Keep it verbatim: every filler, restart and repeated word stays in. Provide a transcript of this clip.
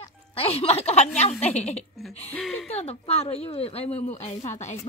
តែមកគាត់ញ៉ាំទេក៏តប៉ារួចយូរបែមើលមុខឯងថាតែឯង។